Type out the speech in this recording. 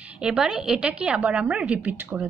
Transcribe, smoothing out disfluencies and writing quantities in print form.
এবারে এটাকে আবার আমরা রিপিট করে।